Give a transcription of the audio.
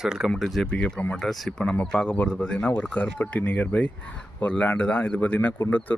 Welcome to JPK promoters. இப்போ நம்ம பார்க்க போகிறது பார்த்திங்கன்னா ஒரு கருப்பட்டி நியர்பை ஒரு லேண்டு தான். இது பார்த்திங்கன்னா குன்றத்தூர்.